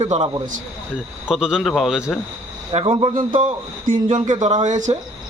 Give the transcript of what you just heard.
ধরা পড়েছে। কতজনকে পাওয়া গেছে? এখন পর্যন্ত তিনজনকে ধরা হয়েছে।